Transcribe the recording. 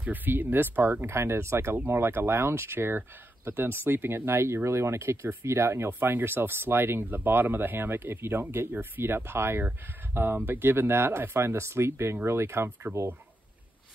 Your feet in this part and kind of it's like a more like a lounge chair. But then sleeping at night, you really want to kick your feet out, and you'll find yourself sliding to the bottom of the hammock if you don't get your feet up higher. But given that, I find the sleep being really comfortable.